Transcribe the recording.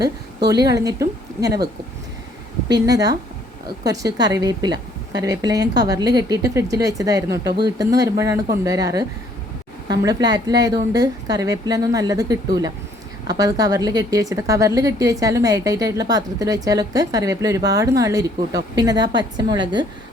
തൊലി കളഞ്ഞിട്ടും ഇങ്ങനെ വെക്കും. പിന്നെ ഇതാ കുറച്ച് കറിവേപ്പില ഞാൻ കവറിൽ കെട്ടിയിട്ട് ഫ്രിഡ്ജിൽ വെച്ചതായിരുന്നു കേട്ടോ. വീട്ടിൽ നിന്ന് വരുമ്പോഴാണ് കൊണ്ടുവരാറ്. നമ്മൾ ഫ്ലാറ്റിലായതുകൊണ്ട് കറിവേപ്പിലൊന്നും നല്ലത് കിട്ടൂല. അപ്പോൾ അത് കവറിൽ കെട്ടി വെച്ചത്. കവറിൽ കെട്ടി വെച്ചാലും എയർ ടൈറ്റ് ആയിട്ടുള്ള പാത്രത്തിൽ വെച്ചാലൊക്കെ കറിവേപ്പില ഒരുപാട് നാളിരിക്കും കേട്ടോ. പിന്നെ അതാ പച്ചമുളക്.